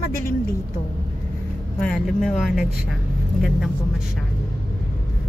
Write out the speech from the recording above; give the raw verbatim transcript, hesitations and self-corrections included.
Madilim dito. Ayan, lumiwanag siya. Ang gandang pumasyal.